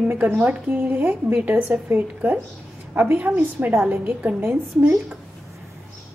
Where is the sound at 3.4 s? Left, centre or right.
Right.